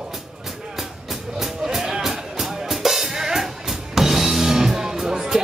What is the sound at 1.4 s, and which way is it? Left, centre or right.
Music, centre.